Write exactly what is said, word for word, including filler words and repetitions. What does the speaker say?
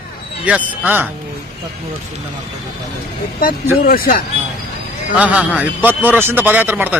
S, ಹಾ. ಇಪ್ಪತ್ಮೂರು ವರ್ಷದಿಂದ ಮಾಡ್ತಾ ಇದ್ದೀವಿ. ಇಪ್ಪತ್ಮೂರು ವರ್ಷ. ಹಾ ಹಾ ಹಾ ಇಪ್ಪತ್ಮೂರು ವರ್ಷದಿಂದ ಪಾದಯಾತ್ರೆ ಮಾಡ್ತಾ.